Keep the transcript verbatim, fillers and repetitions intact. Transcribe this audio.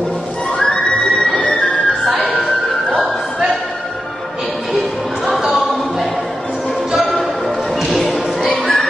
Side, oh, super. Et puis, encore. Jump, please.